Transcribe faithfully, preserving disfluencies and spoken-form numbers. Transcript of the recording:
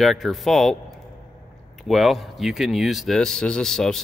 Injector fault, well, you can use this as a substitute.